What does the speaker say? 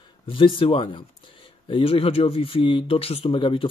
wysyłania. Jeżeli chodzi o Wi-Fi, do 300 megabitów.